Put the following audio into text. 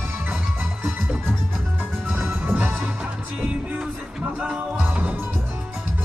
Catchy, catchy music ma ka walu.